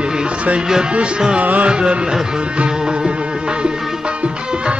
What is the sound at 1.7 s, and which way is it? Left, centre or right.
Music, right.